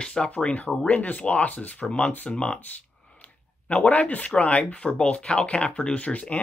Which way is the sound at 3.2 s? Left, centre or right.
Left.